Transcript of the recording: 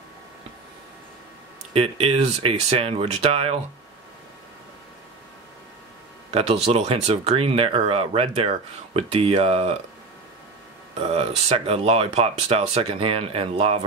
It is a sandwich dial. Got those little hints of green there, or red there, with the lollipop style second hand and lava